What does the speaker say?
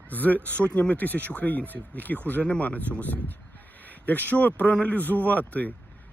З сотнями тисяч українців, яких уже нема на цьому світі. Якщо проаналізувати